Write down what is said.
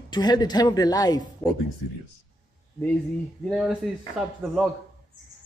To have the time of their life. While being serious. Daisy, you know you want to say stop to the vlog?